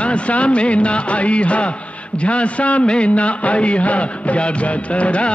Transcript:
झांसा में ना आईहा, झांसा में ना आईहा, जगत।